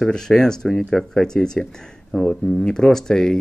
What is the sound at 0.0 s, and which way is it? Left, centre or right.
Speech, centre.